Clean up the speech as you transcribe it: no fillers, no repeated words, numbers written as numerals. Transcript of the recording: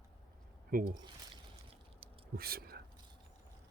요거 여기 있습니다.